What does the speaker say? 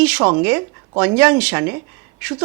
সঙ্গে কনজাংশনে।